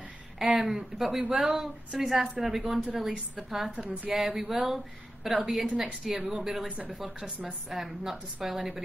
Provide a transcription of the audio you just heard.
But we will, somebody's asking, are we going to release the patterns? Yeah, we will, but it'll be into next year. We won't be releasing it before Christmas, not to spoil anybody.